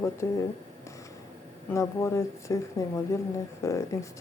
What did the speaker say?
Набори цих неймовірних інструментів.